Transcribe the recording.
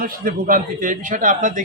যে ভোগান্তিতে, এই বিষয়টা আপনার।